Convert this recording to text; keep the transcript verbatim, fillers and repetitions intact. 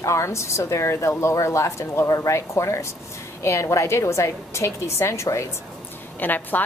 Arms, so they're the lower left and lower right corners. And what I did was I take these centroids and I plot.